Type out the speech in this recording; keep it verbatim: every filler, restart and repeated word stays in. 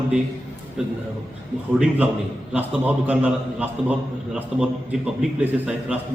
Hoarding लावणे, रास्तभाव दुकानदार, रास्तभाव रास्तभाव जे पब्लिक प्लेसेस आहेत, रास्त.